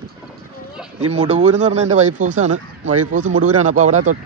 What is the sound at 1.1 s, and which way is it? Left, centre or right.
Speech, centre.